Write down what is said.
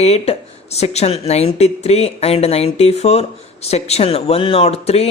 8, section 93 and 94, section 103.